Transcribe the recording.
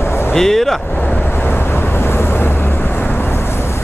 Vira.